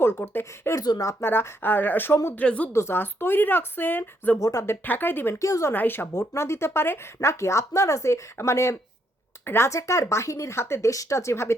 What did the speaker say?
করতে, এর জন্য আপনারা সমুদ্রে যুদ্ধজাহাজ তৈরি রাখছেন যে ভোটারদের ঠেকাই দিবেন, কেউ যেন আইসা ভোট না দিতে পারে? নাকি আপনারা যে মানে রাজাকার বাহিনীর হাতে দেশটা যেভাবে